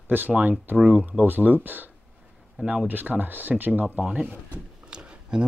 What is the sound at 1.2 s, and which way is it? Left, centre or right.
Speech, right.